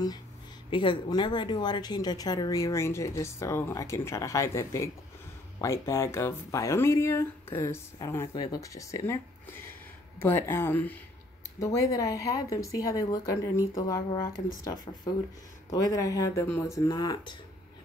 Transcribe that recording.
Because whenever I do a water change, I try to rearrange it just so I can try to hide that big white bag of biomedia, because I don't like the way it looks just sitting there. But the way that I had them, see how they look underneath the lava rock and stuff for food? The way that I had them was not